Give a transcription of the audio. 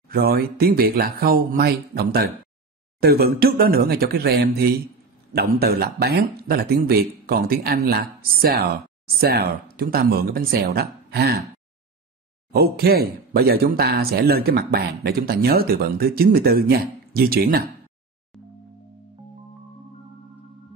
Rồi tiếng Việt là khâu, may, động từ. Từ vựng trước đó nữa ngay cho cái rèm thì động từ là bán, đó là tiếng Việt, còn tiếng Anh là sell, sell. Chúng ta mượn cái bánh xèo đó ha. Ok, bây giờ chúng ta sẽ lên cái mặt bàn để chúng ta nhớ từ vựng thứ 94 nha. Di chuyển nào.